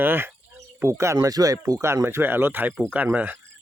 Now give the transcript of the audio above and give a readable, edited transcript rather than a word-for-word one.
นะ ปูก้านมาช่วย ปูก้านมาช่วยเอารถไถปูก้านมา